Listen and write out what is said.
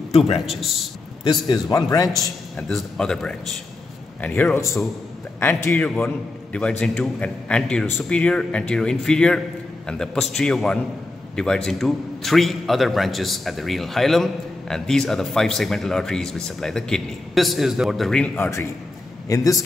Two branches. This is one branch and this is the other branch. And here also the anterior one divides into an anterior superior, anterior inferior, and the posterior one divides into three other branches at the renal hilum, and these are the five segmental arteries which supply the kidney. This is the renal artery. In this